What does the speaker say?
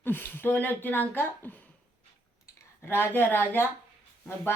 తోలొచ్చినాక రాజా రాజా.